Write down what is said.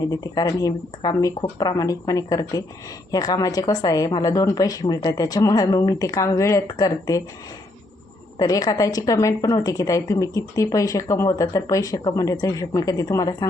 देते, कारण हे काम मी खूप प्रामाणिकपणे करते. ह्या कामाचे कसं आहे, मला दोन पैसे मिळतात, त्याच्यामुळे मग मी ते काम वेळेत करते. तर एका ताईची कमेंट पण होती की ताई, तुम्ही किती पैसे कमवता? तर पैसे कमवण्याचा हिशोब मी कधी तुम्हाला सांग.